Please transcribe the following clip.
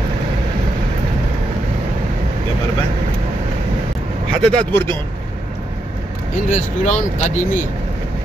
قمربند. حدادات بردون. این رستوران قدیمی.